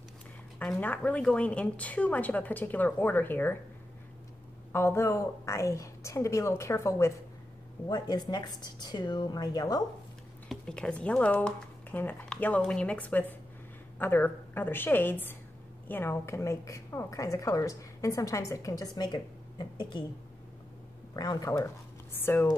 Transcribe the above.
I'm not really going in too much of a particular order here, although I tend to be a little careful with what is next to my yellow, because yellow when you mix with other shades, you know, can make all kinds of colors, and sometimes it can just make it an icky brown color. So